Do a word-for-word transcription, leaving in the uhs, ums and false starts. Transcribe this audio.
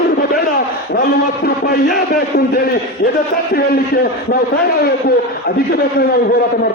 ರೂಪಾಯಿ ಬೇಡ, ನಲವತ್ತು ರೂಪಾಯಿಯೇ ಬೇಕು ಅಂತೇಳಿ ಎದೆ ತಟ್ಟಿ ಹೇಳಲಿಕ್ಕೆ ನಾವು ತಯಾರಾಗಬೇಕು. ಅದಕ್ಕೆ ಬೇಕಾದ್ರೆ ನಾವು ಹೋರಾಟ ಮಾಡ್ತೀವಿ.